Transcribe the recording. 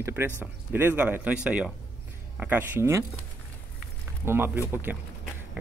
Muita pressão. Beleza, galera? Então é isso aí, ó. A caixinha. Vamos abrir um pouquinho, ó. A